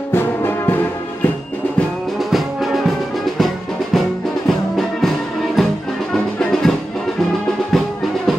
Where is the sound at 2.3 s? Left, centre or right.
Centre.